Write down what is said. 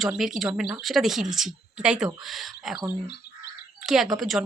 জন্মের কি জন্মের না সেটা দেখিয়ে দিচ্ছি, তাই তো? এখন কে এক বাপের জন্ম।